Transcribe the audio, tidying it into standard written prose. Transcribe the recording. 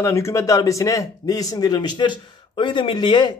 Hükümet darbesine ne isim verilmiştir? Ayıd-ı Milliye.